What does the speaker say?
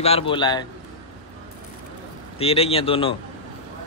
बार बोला है, तेरे ही हैं दोनों।